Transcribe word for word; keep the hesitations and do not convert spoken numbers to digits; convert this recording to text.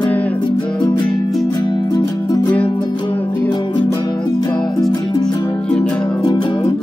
At the beach. In the foothills, my thoughts keep straying out of.